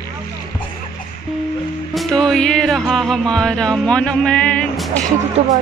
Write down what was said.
तो ये रहा हमारा मोनूमेंट।